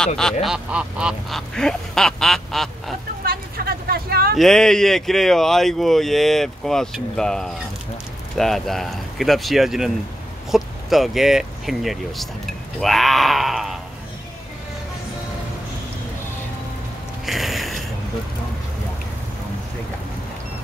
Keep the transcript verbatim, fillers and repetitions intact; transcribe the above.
호떡에. 호떡 많이 사가지고 가시오. 예, 예, 그래요. 아이고, 예, 고맙습니다. 자, 자, 끝없이 이어지는 호떡의 행렬이오시다. 와. 너무 세게 안 한다.